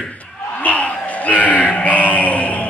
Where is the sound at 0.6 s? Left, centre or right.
Left.